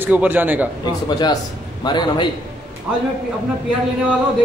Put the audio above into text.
इसके ऊपर जाने का। 150 मारेगा ना भाई? आज मैं अपना पीआर लेने वाला हूँ।